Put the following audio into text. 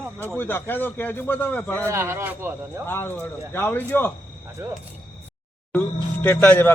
કોઈ ધકે તો કહેજો મત તમે ભલા. હારું, હારું, હેડો. જાવડી જો. ટેટા જેવા.